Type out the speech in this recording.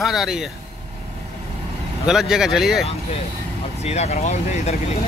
कहाँ जा रही है? गलत जगह चली है। अब सीधा करवाओ इसे इधर के लिए।